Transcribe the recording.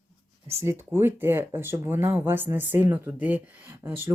Слідкуйте, щоб вона у вас не сильно туди.